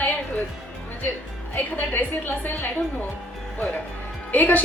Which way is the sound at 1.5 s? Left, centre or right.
Left.